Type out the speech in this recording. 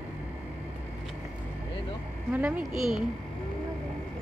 Ayan, no? Malamig eh.